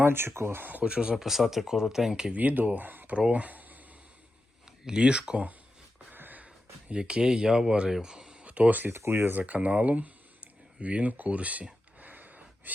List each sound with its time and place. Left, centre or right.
0.0 s speech: right
0.9 s speech: right
1.1 s speech: centre
2.3 s speech: right
3.2 s speech: right
4.9 s speech: centre
6.1 s a sound: right
7.0 s speech: centre
7.9 s a sound: centre
8.4 s speech: right
8.9 s speech: right
9.4 s a sound: right